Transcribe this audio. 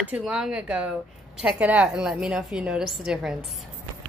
Too long ago. Check it out and let me know if you notice the difference.